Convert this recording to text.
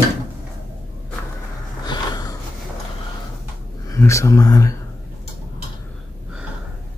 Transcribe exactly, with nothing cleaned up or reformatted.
Esa madre.